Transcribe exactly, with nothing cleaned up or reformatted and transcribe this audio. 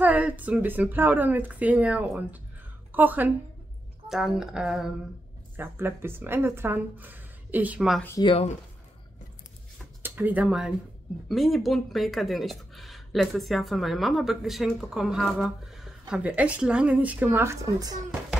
Gefällt, so ein bisschen plaudern mit Xenia und kochen, dann ähm, ja, bleibt bis zum Ende dran. Ich mache hier wieder mal einen Mini-Buntmaker, den ich letztes Jahr von meiner Mama geschenkt bekommen habe. Haben wir echt lange nicht gemacht und